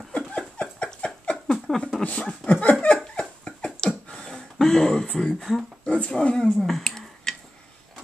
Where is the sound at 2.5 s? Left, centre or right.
Left.